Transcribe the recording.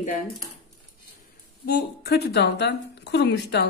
Bu kötü daldan, kurumuş dal.